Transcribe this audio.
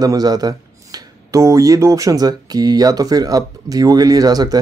मज़ा आता है। तो ये दो ऑप्शंस है कि या तो फिर आप वीवो के लिए जा सकते हैं।